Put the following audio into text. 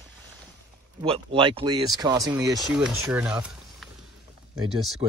What likely is causing the issue, and sure enough, they just squished.